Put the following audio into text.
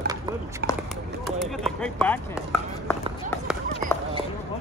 Good. You got that great backhand. That was a forehand.